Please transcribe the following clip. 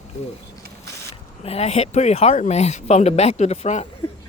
Man, I hit pretty hard, man, from the back to the front.